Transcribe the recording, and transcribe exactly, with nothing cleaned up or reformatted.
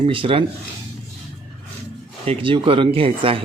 मिश्रण एकजीव करून घ्यायचं आहे.